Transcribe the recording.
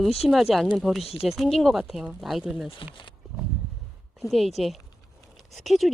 의심하지 않는 버릇이 이제 생긴 것 같아요. 나이 들면서. 근데 이제 스케줄이.